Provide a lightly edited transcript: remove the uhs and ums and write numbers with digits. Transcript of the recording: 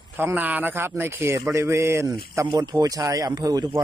ท้องนานะครับ ในเขตบริเวณตำบลโพชัยอำเภออุทุมพร